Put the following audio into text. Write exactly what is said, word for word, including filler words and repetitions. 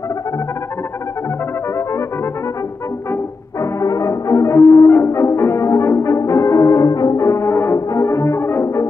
(no speech)